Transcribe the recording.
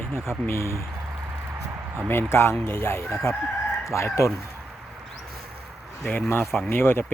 นะครับ มี เมนกลางใหญ่ ๆ นะครับ หลายต้น เดินมาฝั่งนี้ก็จะ